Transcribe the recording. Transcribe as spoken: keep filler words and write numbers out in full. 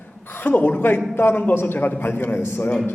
큰 오류가 있다는 것을 제가 발견했어요.